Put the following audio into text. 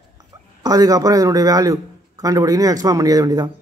அதுக்கப்புறம் இதனுடைய வேல்யூ கண்டுபிடிக்கணும், எக்ஸ்பாண்ட் பண்ணி எழுத வேண்டியதான்.